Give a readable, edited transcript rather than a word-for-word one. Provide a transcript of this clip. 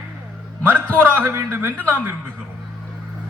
மருத்துவராக வேண்டும் என்று நாம் விரும்புகிறோம்.